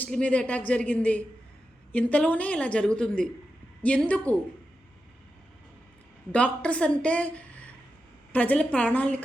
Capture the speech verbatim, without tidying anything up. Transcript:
మీద అటాక్ జరిగింది. ఇంతలోనే ఇలా జరుగుతుంది ఎందుకు? డాక్టర్స్ అంటే ప్రజల ప్రాణాలని.